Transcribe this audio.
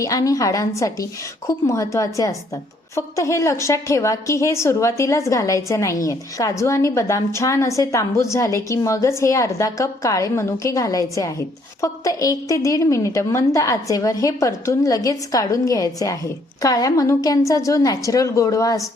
आणि हाडांसाठी खूप महत्त्वाचे असतात. फक्त हे लक्षात ठेवा की हे सुरुवातीलाच घालायचे नाहीयेत. काजू आणि बदाम छान असे तांबूस झाले की मगच हे अर्धा कप काळे मनुके घालायचे आहेत. फक्त 1 ते 1.5 मिनिट मंद आचेवर हे परतून लगेच काढून घ्यायचे आहे. काळ्या मनुक्यांचा जो नॅचरल गोडवा असतो.